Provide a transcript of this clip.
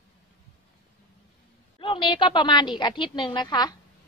ลูกนี้ก็ประมาณอีกอาทิตย์หนึ่งนะคะ